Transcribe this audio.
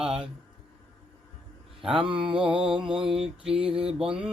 সাম্য মৈত্রীর।